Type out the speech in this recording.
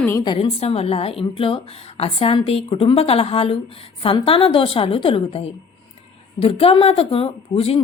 ధరించడం వల్ల ఇంట్లో అశాంతి, కుటుంబ కలహాలు, సంతాన దోషాలు తొలగుతాయి. దుర్గామాతకు.